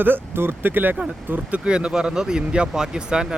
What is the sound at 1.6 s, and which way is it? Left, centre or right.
Speech, right.